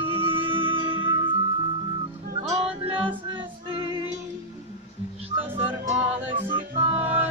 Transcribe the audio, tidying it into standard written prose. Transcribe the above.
О, для звезды, что сорвалась и падает.